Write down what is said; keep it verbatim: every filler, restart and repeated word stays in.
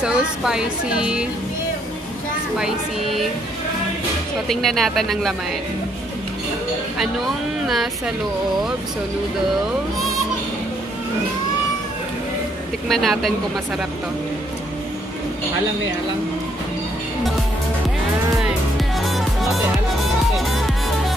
So spicy. Spicy. So, tingnan natin ang laman. Anong nasa loob? So, noodles. Tikman natin kung masarap to. Halang ni, halang. Ayan. Halang.